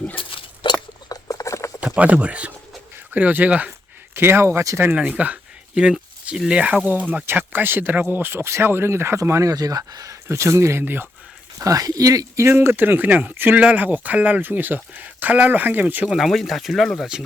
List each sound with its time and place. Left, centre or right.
1.0 s patter: left
1.8 s speech: right
4.1 s speech: right
4.9 s speech: centre
7.3 s speech: right
9.5 s speech: right
10.2 s speech: right
10.8 s speech: right
11.6 s speech: right
12.5 s speech: right
16.0 s speech: centre